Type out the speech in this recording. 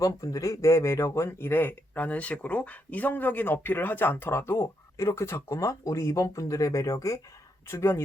2번 분들이 내 매력은 이래 라는 식으로 이성적인 어필을 하지 않더라도 이렇게 자꾸만 우리 2번 분들의 매력이 주변